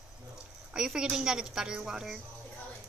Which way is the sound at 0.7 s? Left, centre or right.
Centre.